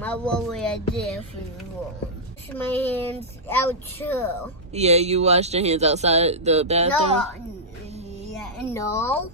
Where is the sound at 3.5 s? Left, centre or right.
Centre.